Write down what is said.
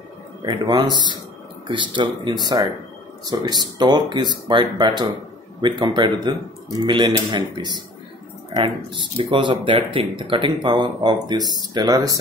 advanced crystal inside, so its torque is quite better with compared to the Millennium handpiece. And because of that thing, the cutting power of this Stellaris